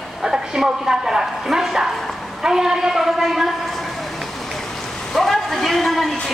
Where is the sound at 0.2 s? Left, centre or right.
Centre.